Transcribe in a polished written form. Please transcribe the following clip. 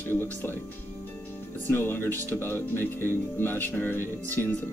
Looks like. It's no longer just about making imaginary scenes that